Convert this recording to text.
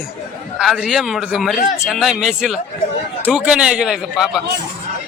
ಆದ್ರೆ ಏನ್ ಮಾಡುದು, ಮರಿ ಚೆನ್ನಾಗಿ ಮೇಯ್ಸಿಲ್ಲ, ತೂಕನೇ ಆಗಿಲ್ಲ ಇದು ಪಾಪ.